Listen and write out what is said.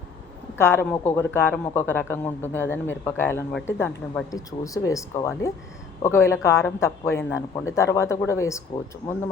కారం ఒక్కొక్కరి కారం ఒక్కొక్క రకంగా ఉంటుంది కదండి, మిరపకాయలను బట్టి దాంట్లో బట్టి చూసి వేసుకోవాలి. ఒకవేళ కారం తక్కువైంది అనుకోండి తర్వాత కూడా వేసుకోవచ్చు. ముందు.